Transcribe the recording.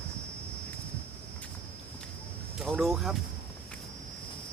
ลองดูครับ